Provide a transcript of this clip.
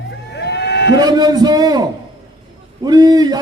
그러면서 우리.